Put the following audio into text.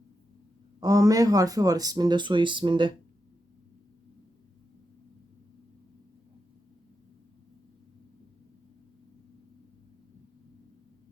AM harfi var isminde, soy isminde.